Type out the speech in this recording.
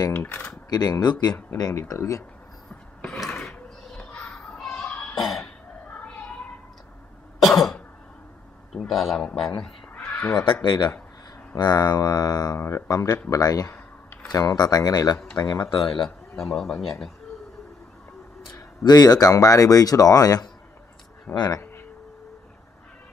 Cái đèn nước kia, cái đèn điện tử kia. Chúng ta làm một bản này, chúng ta tắt đây rồi và bấm rec play nha. Xong chúng ta tăng cái này lên, tăng cái master này lên, ta mở bản nhạc đi. Ghi ở cộng 3 dB số đỏ rồi nha. Cái này này.